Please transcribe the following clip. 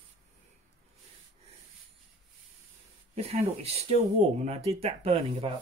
This handle is still warm, and I did that burning about